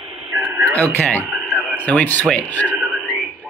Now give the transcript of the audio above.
Okay, so we've switched.